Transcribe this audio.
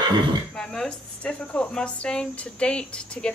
My most difficult Mustang to date to get.